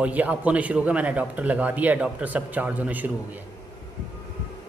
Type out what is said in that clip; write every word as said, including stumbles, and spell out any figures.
और ये अप होने शुरू हो गया। मैंने अडॉप्टर लगा दिया, अडॉप्टर सब चार्ज होना शुरू हो गया।